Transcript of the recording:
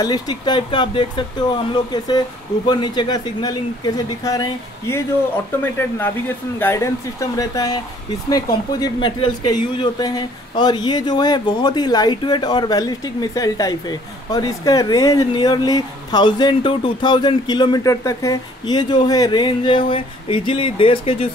Ballistic type का आप देख सकते हो, हम लोग कैसे ऊपर नीचे का सिग्नलिंग कैसे दिखा रहे हैं। ये जो automated navigation guidance system रहता है, इसमें कंपोजिट मटेरियल्स के यूज होते हैं और ये जो है बहुत ही लाइट वेट और ballistic missile type है और इसका range nearly 1000 to 2000 kilometre तक है। ये जो है रेंज है वो इजीली देश के जो